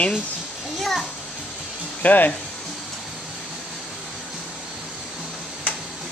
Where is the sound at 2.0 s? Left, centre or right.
Left.